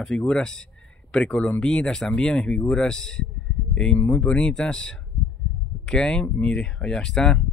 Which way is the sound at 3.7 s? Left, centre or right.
Centre.